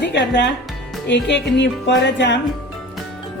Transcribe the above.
કરતા, એક એકની ઉપર જ આમ.